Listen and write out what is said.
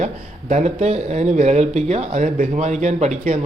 ധനത്തെ അതിന് വില കൽപ്പിക്കുക, അതിനെ ബഹുമാനിക്കാൻ പഠിക്കുക.